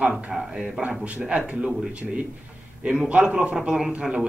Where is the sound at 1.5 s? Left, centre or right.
Right.